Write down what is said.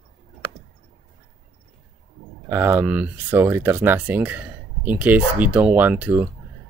So returns nothing. In case we don't want to